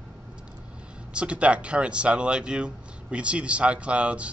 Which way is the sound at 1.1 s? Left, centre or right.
Centre.